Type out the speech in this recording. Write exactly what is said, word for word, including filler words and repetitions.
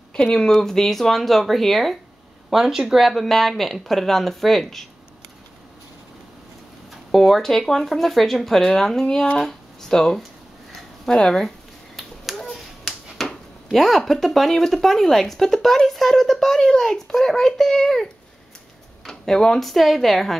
Can you move these ones over here? Why don't you grab a magnet and put it on the fridge? Or take one from the fridge and put it on the uh, stove. Whatever. Yeah, put the bunny with the bunny legs. Put the bunny's head with the bunny legs. Put it right there. It won't stay there, honey.